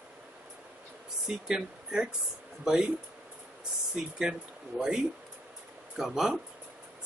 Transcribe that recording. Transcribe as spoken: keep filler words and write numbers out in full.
Secant x by secant y, comma.